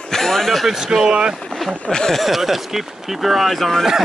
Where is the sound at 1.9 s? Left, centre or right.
Centre.